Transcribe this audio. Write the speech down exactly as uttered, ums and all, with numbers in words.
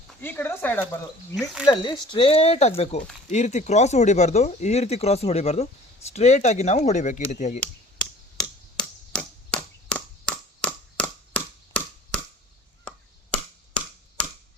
ಈ ಕಡೆ ಸೈಡ್ ಆಗಬಾರ್ದು, ಮಿಡ್ಲಲ್ಲಿ ಸ್ಟ್ರೇಟ್ ಆಗಬೇಕು. ಈ ರೀತಿ ಕ್ರಾಸ್ ಹೊಡಿಬಾರ್ದು, ಈ ರೀತಿ ಕ್ರಾಸ್ ಹೊಡಿಬಾರ್ದು, ಸ್ಟ್ರೇಟ್ ಆಗಿ ನಾವು ಹೊಡಿಬೇಕು ಈ ರೀತಿಯಾಗಿ.